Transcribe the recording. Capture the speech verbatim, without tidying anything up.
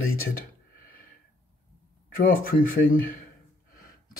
Draft proofing.